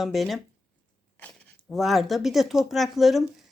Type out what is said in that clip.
Benim vardı. Bir de topraklarım.